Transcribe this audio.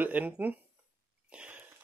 Enden.